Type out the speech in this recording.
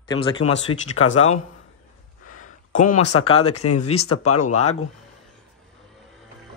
Temos aqui uma suíte de casal com uma sacada que tem vista para o lago.